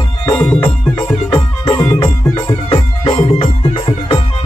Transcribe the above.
(no speech)